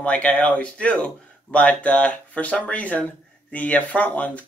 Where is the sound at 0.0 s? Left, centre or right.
Left.